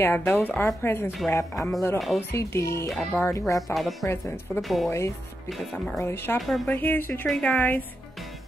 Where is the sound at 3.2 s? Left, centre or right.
Left.